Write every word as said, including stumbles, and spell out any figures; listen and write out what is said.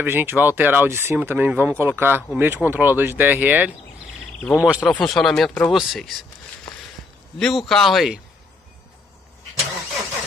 A gente vai alterar o de cima também, vamos colocar o mesmo controlador de D R L e vou mostrar o funcionamento para vocês. Liga o carro aí.